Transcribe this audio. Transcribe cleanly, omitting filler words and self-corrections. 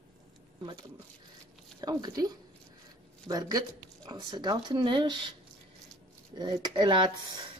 መጥም ነው። ያው እንግዲህ በእርግጥ ስጋው ትንሽ ቅላት።